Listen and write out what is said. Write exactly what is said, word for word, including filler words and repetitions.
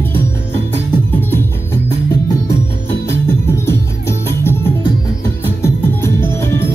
(no speech)